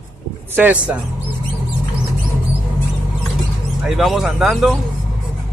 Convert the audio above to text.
Sexta. Ahí vamos andando.